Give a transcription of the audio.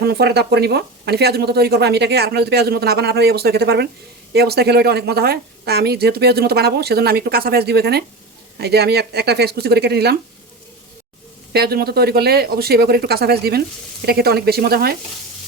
এখন পরের ধাপ করে নিব, মানে পেঁয়াজের মতো তৈরি করবো আমি এটাকে। আর আপনারা যদি পেঁয়াজের মতো না বানান, আপনারা এই অবস্থায় খেতে পারবেন। এই অবস্থায় খেলেও এটা অনেক মজা হয়। তা আমি যেহেতু পেঁয়াজের মতো বানাবো সেজন্য আমি একটু কাঁচা পেঁয়াজ দিব এখানে। এই যে আমি একটা পেঁয়াজ কুচি করে কেটে নিলাম। পেঁয়াজের মতো তৈরি করলে অবশ্যই এভাবে করে একটু কাঁচা পেঁয়াজ দিবেন, এটা খেতে অনেক বেশি মজা হয়।